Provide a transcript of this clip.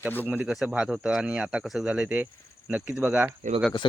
त्या ब्लॉगमध्ये कसं भात होतं आणि आता कसं झालं ते नक्कीच बघा. हे बघा कसं.